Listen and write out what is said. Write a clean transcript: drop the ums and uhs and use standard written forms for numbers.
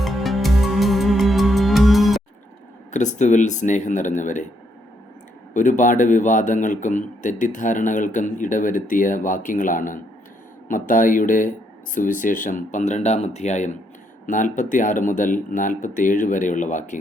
ക്രിസ്തുവിൽ സ്നേഹം നിറഞ്ഞവരെ, ഒരുപാട് വിവാദങ്ങൾക്കും തെറ്റിദ്ധാരണകൾക്കും ഇടവരുത്തിയ വാക്യങ്ങളാണ് മത്തായിയുടെ സുവിശേഷം 12-ാം അധ്യായം 46 മുതൽ 47 വരെയുള്ള വാക്യങ്ങൾ.